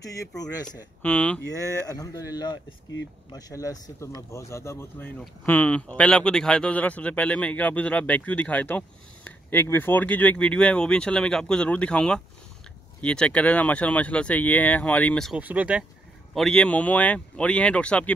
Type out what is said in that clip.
जो ये प्रोग्रेस है ये अल्हम्दुलिल्लाह इसकी माशाल्लाह से तो मैं बहुत ज़्यादा मुतमईन हूँ। पहले आपको दिखा देता हूँ ज़रा, सबसे पहले मैं आपको ज़रा बैक व्यू दिखा देता हूँ। एक बिफोर की जो एक वीडियो है वो भी इंशाल्लाह मैं आपको ज़रूर दिखाऊंगा। ये चेक कर रहे हैं माशाल्लाह माशाल्लाह से ये है हमारी मिस खूबसूरत है और ये मोमो है और ये हैं डॉक्टर साहब की।